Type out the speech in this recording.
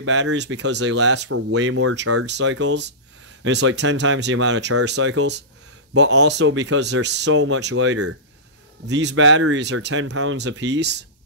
Batteries because they last for way more charge cycles. And it's like 10 times the amount of charge cycles, but also because they're so much lighter. These batteries are 10 pounds a piece.